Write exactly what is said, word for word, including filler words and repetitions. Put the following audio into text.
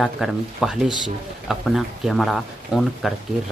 कर्मी पहले से अपना कैमरा ऑन करके।